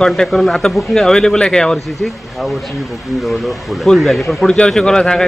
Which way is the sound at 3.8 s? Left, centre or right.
Centre.